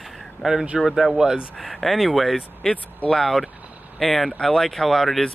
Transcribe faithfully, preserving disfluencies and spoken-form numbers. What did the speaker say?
Not even sure what that was. Anyways, it's loud, and I like how loud it is.